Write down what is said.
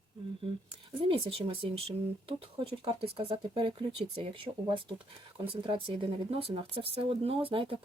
Угу. Займіться чимось іншим. Тут хочуть карти сказати, переключіться. Якщо у вас тут концентрація йде на відносинах, це все одно, знаєте,